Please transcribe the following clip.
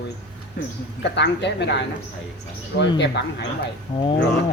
กระตังแกะไม่ได้นะ รอยแกบังไหไว้ อ๋อ